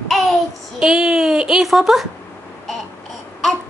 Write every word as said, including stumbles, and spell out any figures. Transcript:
A. A. A for apa? A.